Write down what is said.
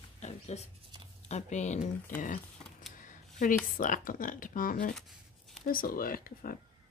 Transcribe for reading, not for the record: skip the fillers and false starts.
I've been, yeah, pretty slack on that department. This will work if I